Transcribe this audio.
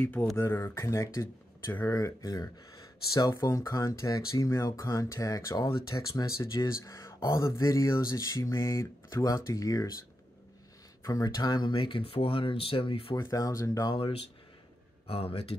People that are connected to her in her cell phone contacts, email contacts, all the text messages, all the videos that she made throughout the years. From her time of making $474,000 at the